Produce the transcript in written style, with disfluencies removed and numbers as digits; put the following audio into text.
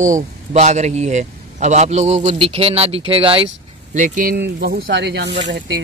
वो भाग रही है। अब आप लोगों को दिखे ना दिखे गाइस, लेकिन बहुत सारे जानवर रहते हैं।